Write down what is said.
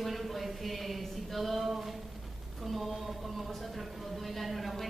Bueno, pues que si todos como vosotros os doy la enhorabuena.